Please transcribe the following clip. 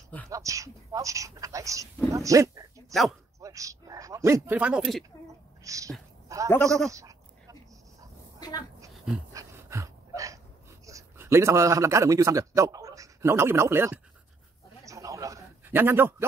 Nguyên, đâu? Nguyên, 25 more, finish it. Go, go, go, go. Ly nó xong 25 cái rồi, Nguyên chưa xong kìa. Go. Nổ nổ gì mà nổ lên. Nhanh nhanh vô, go.